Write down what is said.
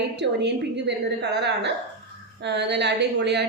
Light onion pink വരുന്നൊരു കളറാണ്. നല്ല അടിപൊളിയായിട്ട്.